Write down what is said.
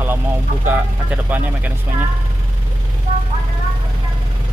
Kalau mau buka kaca depannya mekanismenya.